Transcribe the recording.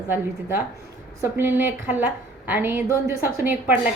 चालली तिथं. स्वप्नीलने एक खाल्ला आणि 2 दिवसापासून एक पडला.